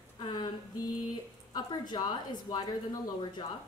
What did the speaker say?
The upper jaw is wider than the lower jaw.